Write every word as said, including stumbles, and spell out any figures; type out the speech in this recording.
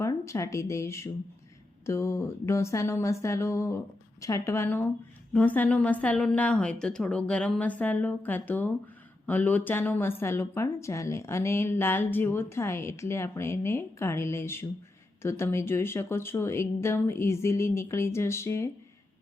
પણ છાંટી દઈશું. તો ઢોસાનો મસાલો છાંટવાનો, ઢોસાનો મસાલો ના હોય તો થોડો ગરમ મસાલો કાં તો લોચાનો મસાલો પણ ચાલે. અને લાલ જેવો થાય એટલે આપણે એને કાઢી લઈશું. તો તમે જોઈ શકો છો, એકદમ ઇઝીલી નીકળી જશે.